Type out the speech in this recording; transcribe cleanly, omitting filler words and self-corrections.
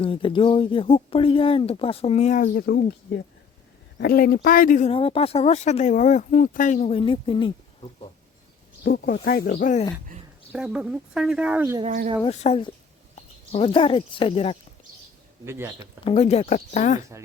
કે જો કે હુક પડી જાય ને તો પાછો મેં આવી જાય તો ઉગી જાય. એટલે એની પાઈ દીધું ને હવે પાછો વરસાદ આવ્યો, હવે શું થાય એનું કંઈ નક્કી નહીં. ભૂકો થાય તો ભલે, લગભગ નુકસાની તો આવી જાય, કારણ કે આ વરસાદ વધારે જ છે જરાક. ગજા કરતા. ગજા કરતા.